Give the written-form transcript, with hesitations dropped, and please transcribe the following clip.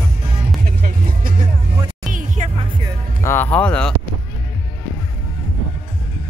Here, Matthew. Hold up.